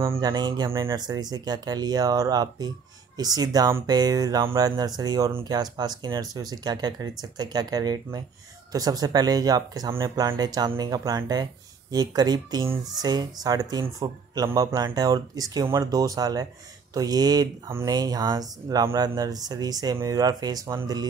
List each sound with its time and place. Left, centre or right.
0.0 s speech: centre